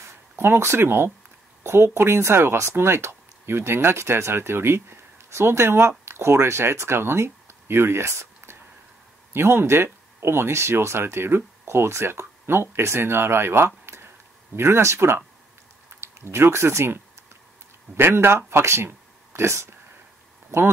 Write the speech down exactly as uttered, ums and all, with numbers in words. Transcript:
この薬も抗コリン作用が少ないという点が期待されており、その点は高齢者へ使うのに有利です。日本で主に使用されている抗うつ薬のエスエヌアールアイは、ミルナシプラン、デュロキセチン、ベンラファキシンです。この